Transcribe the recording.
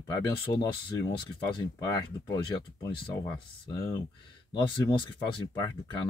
Pai, abençoa nossos irmãos que fazem parte do projeto Pão e Salvação, nossos irmãos que fazem parte do canal.